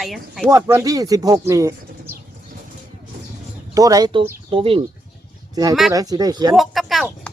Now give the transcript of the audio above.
งวดวันที่16นี่ ตัวไหนตัววิ่งสิให้ตัวไหนสิได้เขียน 6 กับ 9